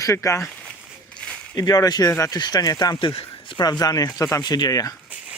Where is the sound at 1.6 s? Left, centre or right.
Left.